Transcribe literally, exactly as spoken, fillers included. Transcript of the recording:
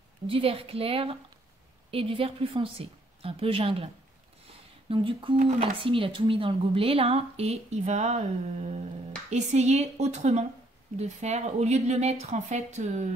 Du vert clair et du vert plus foncé, un peu jungle. Donc du coup, Maxime, il a tout mis dans le gobelet là, et il va euh, essayer autrement de faire, au lieu de le mettre en fait euh,